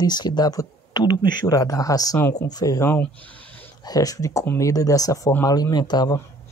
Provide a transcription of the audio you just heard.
Disse que dava tudo misturado, a ração com feijão, resto de comida, dessa forma alimentava.